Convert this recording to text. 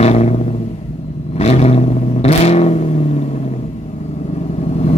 (no speech)